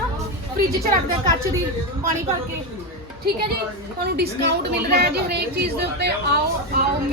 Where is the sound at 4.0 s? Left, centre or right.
Right.